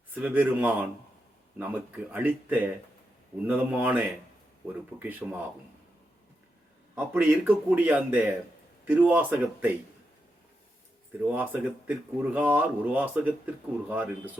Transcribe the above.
சிவபெருமான் நமக்கு அளித்த உன்னதமான ஒரு பொக்கிஷமாகும். அப்படி இருக்கக்கூடிய அந்த திருவாசகத்தை, திருவாசகத்திற்கு உருகார், ஒரு வாசகத்திற்கு உருகார் என்று.